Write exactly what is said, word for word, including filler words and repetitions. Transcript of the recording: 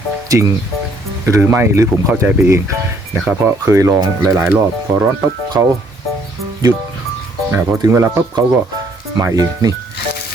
จริง หรือไม่หรือผมเข้าใจไปเองนะครับ เพราะเคยลองหลาย ๆ รอบ พอร้อนปั๊บเขา หยุด นะพอถึงเวลาปั๊บเขาก็มาเองนี่